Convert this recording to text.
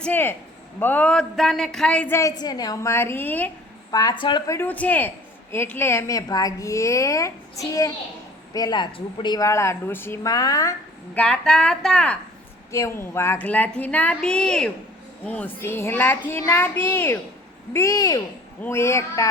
છે, બધાને ખાઈ જાય છે ને અમારી પાછળ પડ્યું છે, એટલે અમે ભાગીએ છીએ. પેલા ઝૂંપડીવાળા ડોશીમાં ગાતા હતા કે હું વાઘલાથી ના બીવ, હું સિંહલાથી ના બીવ, બીવ હું એક.